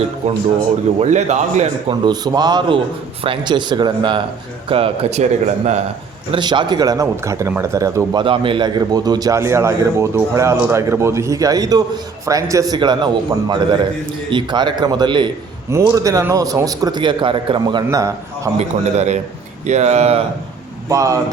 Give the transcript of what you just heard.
ಇಟ್ಕೊಂಡು ಅವ್ರಿಗೆ ಒಳ್ಳೇದಾಗಲಿ ಅಂದ್ಕೊಂಡು ಸುಮಾರು ಫ್ರ್ಯಾಂಚೈಸಿಗಳನ್ನು, ಕಚೇರಿಗಳನ್ನು, ಅಂದರೆ ಶಾಖೆಗಳನ್ನು ಉದ್ಘಾಟನೆ ಮಾಡ್ತಾರೆ. ಅದು ಬಾದಾಮಿಯಲ್ಲಿ ಆಗಿರ್ಬೋದು, ಜಾಲಿಯಾಳ ಆಗಿರ್ಬೋದು, ಹೊಳೆಆಲೂರು ಆಗಿರ್ಬೋದು, ಹೀಗೆ 5 ಫ್ರ್ಯಾಂಚೈಸಿಗಳನ್ನು ಓಪನ್ ಮಾಡಿದ್ದಾರೆ. ಈ ಕಾರ್ಯಕ್ರಮದಲ್ಲಿ 3 ದಿನವೂ ಸಾಂಸ್ಕೃತಿಕ ಕಾರ್ಯಕ್ರಮಗಳನ್ನ ಹಮ್ಮಿಕೊಂಡಿದ್ದಾರೆ.